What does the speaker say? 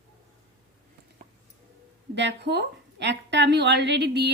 দেখো একটা আমি অলরেডি দিয়ে